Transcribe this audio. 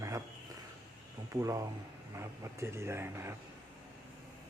นะครับ หลวงปู่รองนะครับ วัดเจดีย์แดงนะครับ